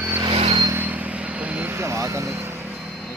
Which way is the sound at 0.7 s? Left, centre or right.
Right.